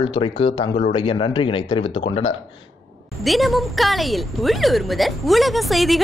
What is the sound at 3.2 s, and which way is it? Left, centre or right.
A woman's voice, centre.